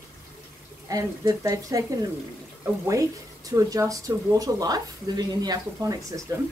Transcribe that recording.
And that they've taken a week to adjust to water life living in the aquaponic system.